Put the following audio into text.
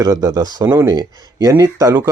शरददादा सोनवणे यांनी तालुका.